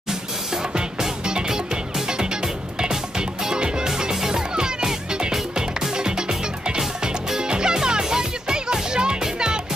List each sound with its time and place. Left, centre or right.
1.2 s music: right